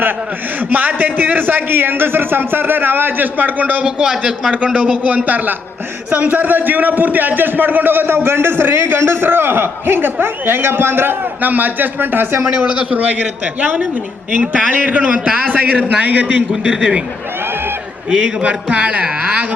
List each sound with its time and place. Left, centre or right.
0.7 s a man's voice: right
3.8 s a man's voice: right
4.1 s a man's voice: centre
4.5 s a man's voice: right
12.5 s a man's voice: right
18.1 s a man's voice: right